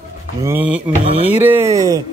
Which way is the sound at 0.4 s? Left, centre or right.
Centre.